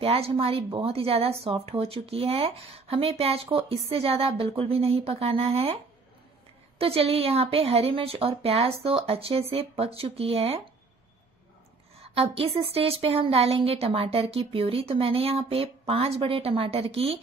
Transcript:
प्याज हमारी बहुत ही ज़्यादा सॉफ्ट हो चुकी है। हमें प्याज को इससे ज़्यादा बिल्कुल भी नहीं पकाना है। तो चलिए यहाँ पे हरी मिर्च और प्याज तो अच्छे से पक चुकी है। अब इस स्टेज पे हम डालेंगे टमाटर की प्यूरी। तो मैंने यहाँ पे 5 बड़े टमाटर की